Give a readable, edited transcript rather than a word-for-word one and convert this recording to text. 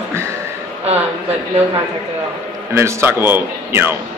But no contact at all. And then just talk about, you know,